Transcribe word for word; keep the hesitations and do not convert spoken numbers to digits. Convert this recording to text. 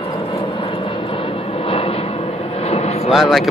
Fly like a